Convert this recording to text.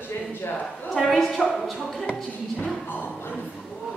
Ginger. Terry's chocolate ginger. Oh, wonderful.